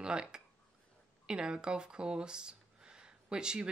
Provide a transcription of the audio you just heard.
Like, you know, a golf course, which you would